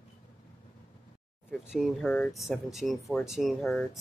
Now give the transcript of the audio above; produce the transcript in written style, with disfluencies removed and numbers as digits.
15 hertz, 1714 hertz.